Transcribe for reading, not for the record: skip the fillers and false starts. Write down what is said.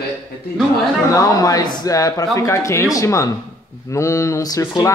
Não é normal. Não, mas é pra ficar quente, mano. Não circula